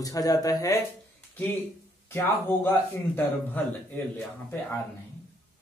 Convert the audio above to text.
पूछा जाता है कि क्या होगा इंटरवल एल, यहां पे आर नहीं।